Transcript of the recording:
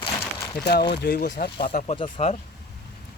এটাও জৈব সার, পাতা পচা সার।